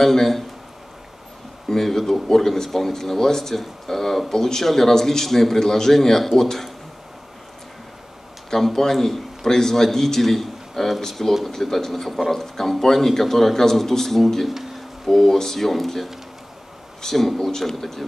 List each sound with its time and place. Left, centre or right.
0.0 s speech: centre
1.7 s speech: centre
8.5 s speech: centre
17.0 s speech: centre